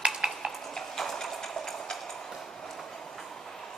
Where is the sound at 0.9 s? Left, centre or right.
Centre.